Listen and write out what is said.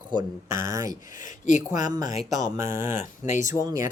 คนตาย อีกความหมายต่อมาในช่วงนี้